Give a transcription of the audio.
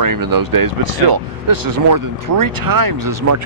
Frame in those days, but still, this is more than 3 times as much.